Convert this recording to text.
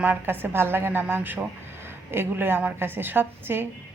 আমার কাছে ভাল লাগে না মাংস, এগুলোই আমার কাছে সবচেয়ে।